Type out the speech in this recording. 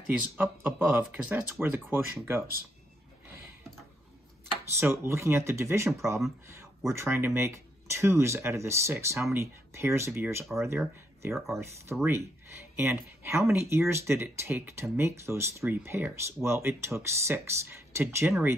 These up above, because that's where the quotient goes. So looking at the division problem, we're trying to make twos out of the 6. How many pairs of ears are there? There are 3. And how many ears did it take to make those 3 pairs? Well, it took 6. To generate